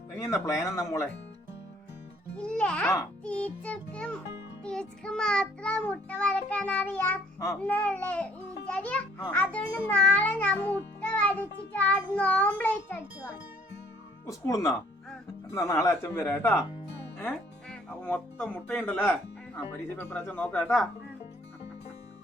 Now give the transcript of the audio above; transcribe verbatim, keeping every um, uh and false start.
ഇനി എന്നാ പ്ലാൻ എന്നാ മോളെ? ഇല്ല. ആ. ടീച്ചർക്ക് ടീച്ചർക്ക് മാത്രം മുട്ട വരക്കാൻ അറിയാം ആ. എന്നല്ലേ വിചാരിയ. ആ. അതുകൊണ്ട് നാളെ ഞാൻ മുട്ട വരച്ചിട്ട് ആ ഓംലേറ്റ് അടിച്ചു വാങ്ങും. സ്കൂളിൽ നിന്നാ? ആ. എന്നാ നാളെ അച്ഛൻ വരാം കേട്ടാ. ഏ, അപ്പൊ മൊത്തം മുട്ടയുണ്ടല്ലേ? ആ, പരീക്ഷ പേപ്പർ അച്ഛൻ നോക്കാം കേട്ടാ.